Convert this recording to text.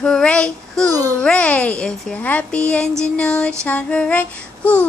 Hooray, hooray! If you're happy and you know it, shout hooray, hooray!